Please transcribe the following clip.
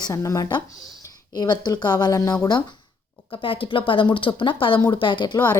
అన్నమాట. ఏ వత్తులు కావాలన్నా కూడా ఒక్క ప్యాకెట్లో 13 చొప్పున 13 ప్యాకెట్లు.